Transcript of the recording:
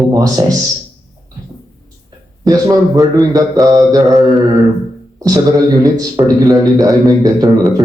Bosses? Yes, ma'am, we're doing that. There are several units, particularly the IMEG, the Internal Affairs.